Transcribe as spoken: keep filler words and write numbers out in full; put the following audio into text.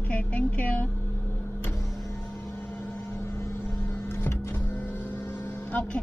Okay, thank you. Okay.